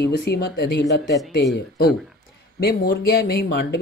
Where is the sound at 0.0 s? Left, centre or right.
Left.